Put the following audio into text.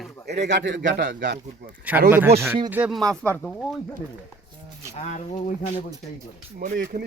এটা ঘাটের ঘাটা ঘাট। আর ওই যে বড়শিতে মাছ মারতো ওইখানে, আর ওইখানে বসে করে। মানে এখানে।